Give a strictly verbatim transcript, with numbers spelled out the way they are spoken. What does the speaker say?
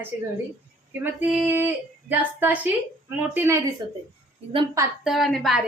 अशी घडी की मग ती जास्त अशी मोठी नाही दिसत आहे, एकदम पातळ आणि बारीक.